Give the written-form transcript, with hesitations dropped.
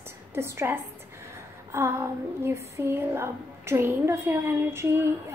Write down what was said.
Distressed. You feel drained of your energy.